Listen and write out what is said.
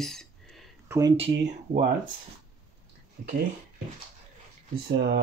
20 watts. Okay, it's